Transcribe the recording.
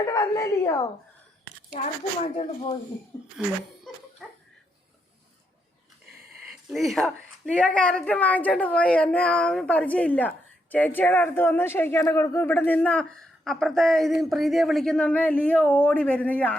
വന്നേ Leo, carrot വാങ്ങിച്ചോണ്ട് പോയി. Leo Leo carrot വാങ്ങിച്ചോണ്ട് പോയി. എന്നെ അവന് പരിചയമില്ല. ചേച്ചിയുടെ അടുത്ത് വന്ന് ഷെയ്ക്കാണ്ട് കൊടുക്കും. ഇവിടെ നിന്ന് അപ്പുറത്തെ ഇത് പ്രീതിയെ വിളിക്കുന്നുണ്ടെ ലിയോ ഓടി വരുന്നു.